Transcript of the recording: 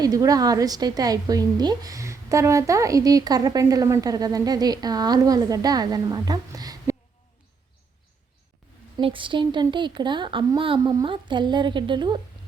ఇది కూడా హార్వెస్ట్ అయితే అయిపోయింది. తర్వాత ఇది కర్ర పెండలం అంటారు కదండి, అది ఆలుగడ్డ అదనమాట. నెక్స్ట్ ఏంటంటే ఇక్కడ అమ్మ అమ్మమ్మ తెల్లరగడ్డలు.